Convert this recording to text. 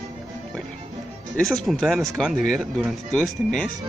Bueno, estas puntadas las acaban de ver durante todo este mes.